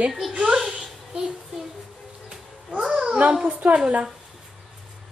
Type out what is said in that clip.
Non, pousse-toi, Lola.